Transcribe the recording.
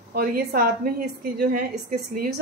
और ये साथ में ही इसकी जो है इसके स्लीव्स।